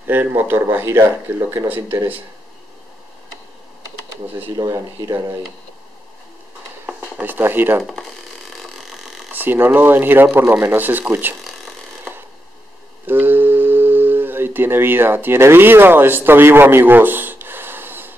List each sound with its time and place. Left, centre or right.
0.0 s speech: right
4.6 s speech: right
7.2 s speech: right
7.8 s speech: centre
9.3 s speech: right
13.0 s speech: right